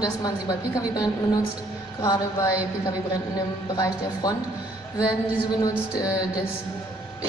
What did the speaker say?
Dass man sie bei Pkw-Bränden benutzt. Gerade bei Pkw-Bränden im Bereich der Front werden diese benutzt. Das